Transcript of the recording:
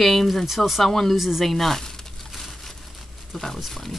Games until someone loses a nut. So that was funny.